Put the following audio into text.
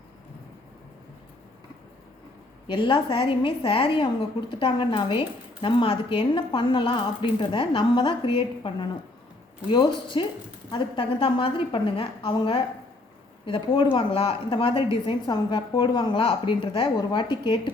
எல்லா சாரியுமே சாரீ அவங்க கொடுத்துட்டாங்கன்னாவே நம்ம அதுக்கு என்ன பண்ணலாம் அப்படின்றத நம்ம தான் க்ரியேட் பண்ணணும். யோசித்து அதுக்கு தகுந்த மாதிரி பண்ணுங்கள். அவங்க இதை போடுவாங்களா, இந்த மாதிரி டிசைன்ஸ் அவங்க போடுவாங்களா அப்படின்றத ஒரு வாட்டி கேட்டு.